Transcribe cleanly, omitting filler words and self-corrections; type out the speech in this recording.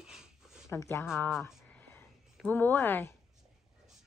Làm trò. Múa múa ai.